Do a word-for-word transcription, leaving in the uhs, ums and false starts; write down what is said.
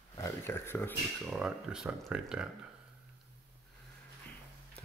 Attic access looks alright, just don't paint that.